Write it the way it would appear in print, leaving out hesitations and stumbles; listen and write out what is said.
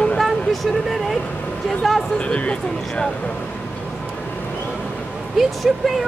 Düşürülerek cezasızlıkla sonuçlandı. Hiç şüphe yok.